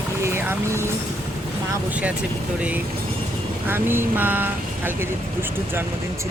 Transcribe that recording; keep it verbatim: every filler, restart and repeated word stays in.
গিয়ে আমি, মা বসে আছে ভিতরে, আমি, মা। কালকে যে দুষ্টুর জন্মদিন ছিল।